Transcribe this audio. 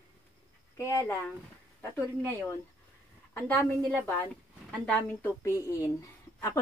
Kaya lang, katulad ngayon, ang daming nilaban, ang daming tupiin. Ako